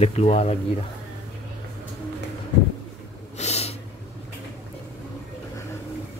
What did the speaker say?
Dia keluar lagi dah.